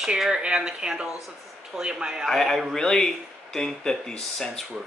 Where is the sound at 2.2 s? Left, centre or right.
Centre.